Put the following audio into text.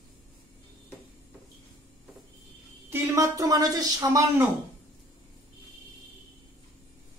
তিলমাত্র মানে হচ্ছে সামান্য।